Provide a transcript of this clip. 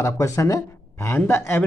हमारा क्वेश्चन है, find the.